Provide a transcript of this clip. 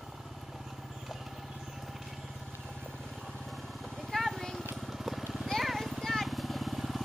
They're coming. There is Daddy.